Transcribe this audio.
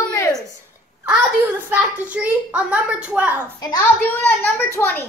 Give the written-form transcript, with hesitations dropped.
News. I'll do the Fact-A-Tree on number 12. And I'll do it on number 20.